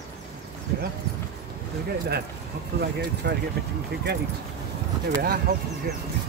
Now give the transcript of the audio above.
Yeah, we'll get there. Hopefully I get try to get Bickington Gate. Here we are. Hopefully we get.